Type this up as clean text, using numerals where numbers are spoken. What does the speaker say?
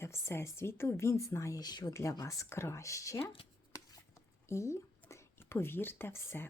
Всесвіту, він знає, що для вас краще, і повірте все.